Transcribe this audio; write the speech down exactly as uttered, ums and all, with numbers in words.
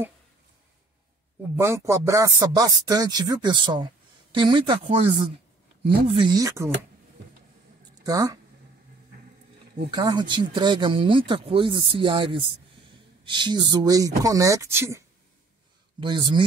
O banco abraça bastante, viu, pessoal? Tem muita coisa no veículo, tá? O carro te entrega muita coisa, esse Yaris X-Way Connect dois mil.